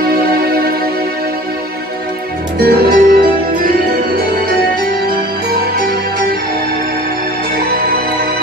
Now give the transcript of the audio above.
(no speech)